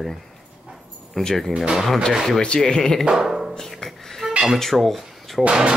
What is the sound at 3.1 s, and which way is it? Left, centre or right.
Speech, centre.